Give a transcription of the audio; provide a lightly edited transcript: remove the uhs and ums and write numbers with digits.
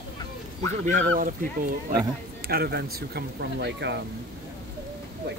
We have a lot of people like at events who come from like.